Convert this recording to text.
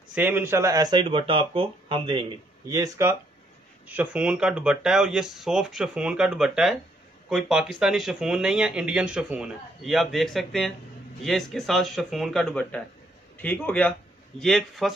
Same इंशाल्लाह ऐसा ही दुपट्टा आपको हम देंगे। ये इसका शफून का दुपट्टा है और ये सॉफ्ट शफून का दुपट्टा है, कोई पाकिस्तानी शफून नहीं है, इंडियन शफून है। ये आप देख सकते हैं, ये इसके साथ शफून का दुपट्टा है। ठीक हो गया। ये एक फर्स्ट।